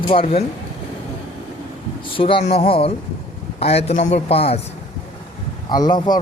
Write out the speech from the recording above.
পারবেন। সূরা নহল আয়াত নম্বর 5। আল্লাহ।